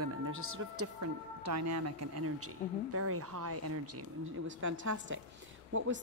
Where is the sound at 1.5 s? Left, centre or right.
Right.